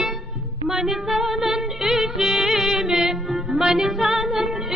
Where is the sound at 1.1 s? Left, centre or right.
Centre.